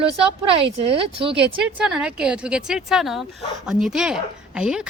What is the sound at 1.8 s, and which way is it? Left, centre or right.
A woman's voice, centre.